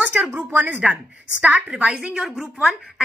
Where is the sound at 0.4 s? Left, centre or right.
Right.